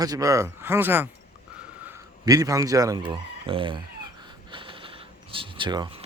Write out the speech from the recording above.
하지만 항상 미리 방지하는 거, 예. 제가.